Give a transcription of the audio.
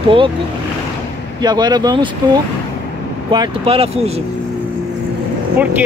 Pouco. E agora vamos pro quarto parafuso. Por quê?